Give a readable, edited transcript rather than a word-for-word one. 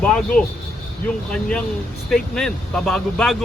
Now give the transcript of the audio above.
Bago yung kanyang statement, pabago-bago.